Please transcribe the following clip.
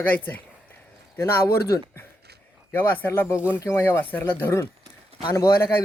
बघायचं आहे. त्यांना आवर्जून या वासरला बघून किंवा या वासरला धरून अनुभवायला काय.